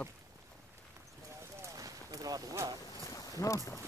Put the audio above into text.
No se lo va a tumbar. No.